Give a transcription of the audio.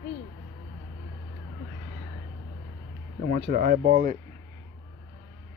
I want you to eyeball it.